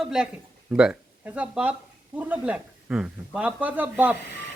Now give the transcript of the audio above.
Black आहे. ह्याचा बाप पूर्ण ब्लॅक. बापाचा बाप.